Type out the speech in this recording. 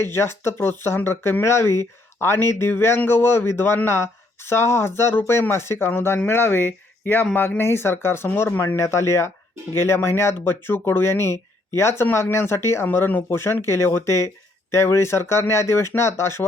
जास्त प्रोत्साहन रक्कम मिळावी आणि दिव्यांग व विधवांना 6,000 रुपये मासिक अनुदान मिळावे या मागण्याही सरकारसमोर मांडण्यात आल्या. गेल्या महिन्यात बच्चू कडू यांनी याच मागण्यांसाठी आमरण उपोषण केले होते. त्यावेळी सरकारने अधिवेशनात आश्वासन.